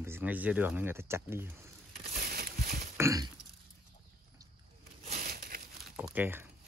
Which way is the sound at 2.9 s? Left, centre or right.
Centre.